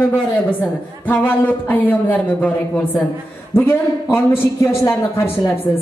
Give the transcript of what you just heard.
Muborak bo'lsin. Tavallud ayyomlar muborak bo'lsin. Bugun 62 yoshlarni qarshilabsiz.